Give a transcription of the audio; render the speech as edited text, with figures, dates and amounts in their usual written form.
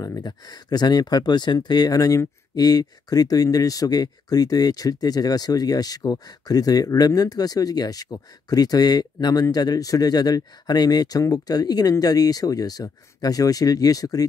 원합니다. 그래서 하나님 8%의 하나님 이 그리스도인들 속에 그리스도의 절대 제자가 세워지게 하시고 그리스도의 렘넌트가 세워지게 하시고 그리스도의 남은 자들, 순례자들, 하나님의 정복자들, 이기는 자들이 세워져서 다시 오실 예수 그리스도.